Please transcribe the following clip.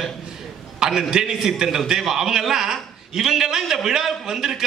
அண்ணன் தேனிசை தென்றல் தேவா, அவங்கெல்லாம் இவங்கெல்லாம் இந்த விழாவுக்கு வந்திருக்க.